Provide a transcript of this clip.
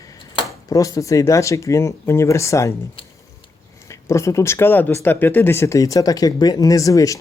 Просто цей датчик, він універсальний. Просто тут шкала до 150, і це так якби незвично.